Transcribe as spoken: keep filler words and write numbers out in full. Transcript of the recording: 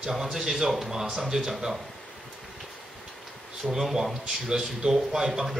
讲完这些之后，马上就讲到所罗门王娶了许多外邦的。